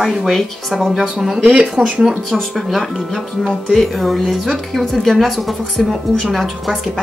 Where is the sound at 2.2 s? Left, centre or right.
Centre.